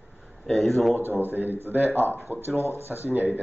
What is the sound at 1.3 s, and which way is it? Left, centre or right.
Speech, right.